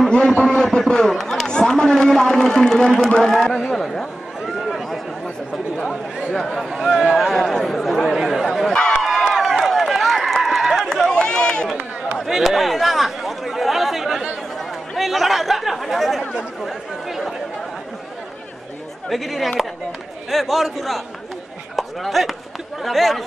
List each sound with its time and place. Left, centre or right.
0.4 s a man's voice: centre
1.1 s speech: centre
1.5 s a man's voice: centre
3.6 s a man's voice: centre
4.6 s a sound: centre
5.9 s chatter: centre
6.3 s a man's voice: centre
7.2 s chatter: centre
8.6 s run: centre
9.3 s run: centre
10.9 s run: centre
12.2 s chatter: centre
15.0 s a man's voice: centre
19.0 s a man's voice: centre